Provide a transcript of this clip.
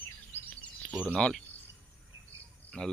ஒரு நாள்.